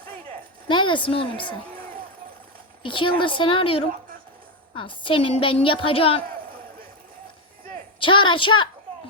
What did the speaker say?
Neredesin oğlum sen? 2 yıldır seni arıyorum. Ha, senin ben yapacağın. Çağır çağır.